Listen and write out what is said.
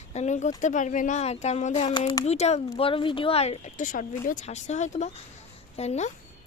রান্না করতে পারবে না। আর তার মধ্যে আমি দুইটা বড় ভিডিও আর একটা শর্ট ভিডিও ছাড়ছে হয়তো বা, জানি না।